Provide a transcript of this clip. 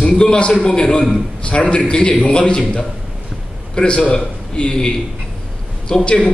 선거 맛을 보면은 사람들이 굉장히 용감해집니다. 그래서 이 독재.